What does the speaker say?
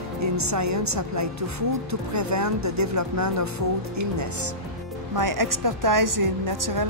In science applied to food to prevent the development of food illness. My expertise in natural